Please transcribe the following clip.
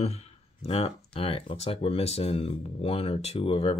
No, all right, looks like we're missing one or two of every.